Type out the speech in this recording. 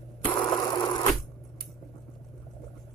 (no speech)